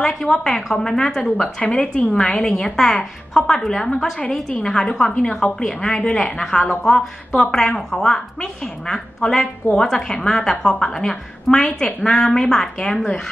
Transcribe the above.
แรกคิดว่าแปรงเขามันน่าจะดูแบบใช้ไม่ได้จริงไหมอะไรเงี้ยแต่พอปัดดูแล้วมันก็ใช้ได้จริงนะคะด้วยความที่เนื้อเขาเกลี่ยง่ายด้วยแหละนะคะแล้วก็ตัวแปรงของเขาอะไม่แข็งนะตอนแรกกลัวว่าจะแข็งมากแต่พอปัดแล้วเนี่ยไม่เจ็บหน้าไม่บาดแก้มเลย